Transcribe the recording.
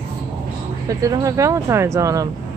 But they don't have Valentine's on them.